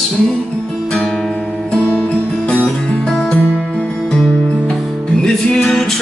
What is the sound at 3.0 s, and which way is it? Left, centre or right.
Music, centre.